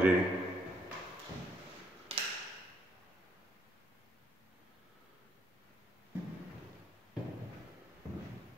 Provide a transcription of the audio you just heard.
Biri.